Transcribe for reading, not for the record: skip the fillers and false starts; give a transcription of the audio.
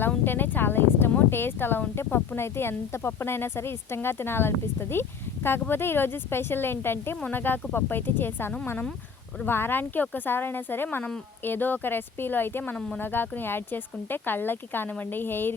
అలా ఉంటేనే చాలా ఇష్టము. టేస్ట్ అలా ఉంటే పప్పునైతే ఎంత పప్పునైనా సరే ఇష్టంగా తినాలనిపిస్తుంది. కాకపోతే ఈరోజు స్పెషల్ ఏంటంటే మునగాకు పప్పు అయితే చేశాను. మనం వారానికి ఒక్కసారైనా సరే మనం ఏదో ఒక రెసిపీలో అయితే మనం మునగాకుని యాడ్ చేసుకుంటే కళ్ళకి కానివ్వండి, హెయిర్.